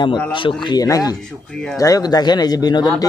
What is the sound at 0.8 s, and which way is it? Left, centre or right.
Speech, left.